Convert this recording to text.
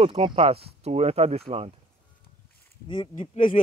Road come pass to enter this land. The place where.